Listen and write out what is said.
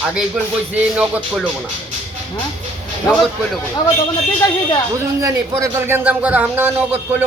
আগে কোন কইছি নগদ কইল না। হ্যাঁ, নগদ কইল না। নগদ হবে না, বিকাশই দেন। বুঝুন জানি পরে তোর গেঞ্জাম করা হাম না, নগদ কইল।